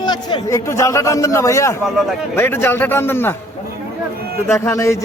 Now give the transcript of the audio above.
একটু জালটা টান দেন না ভাইয়া, ভাই একটু জালটা টান দেন না, একটু দেখান এই।